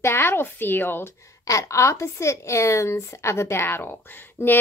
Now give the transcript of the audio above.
Battlefield at opposite ends of a battle.